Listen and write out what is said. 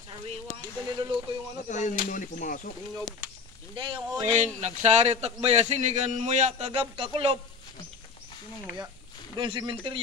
Sariwang. Dito niluluto yung ano, Ba't ayaw ni Noni pumasok? Yung nyog. Hindi, yung Uy, nagsarit ak baya sinigan muya kagab kakulop. Sinong muya? Doon si.